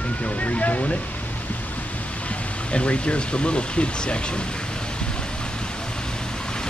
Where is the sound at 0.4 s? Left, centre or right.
Left.